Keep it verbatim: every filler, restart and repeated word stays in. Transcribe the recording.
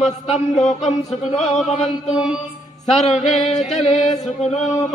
సమస్తం లోకం సుఖినో భవంతు, సర్వే జనే సుఖినో.